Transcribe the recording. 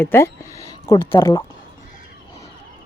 கொடுத்துர்லாம்.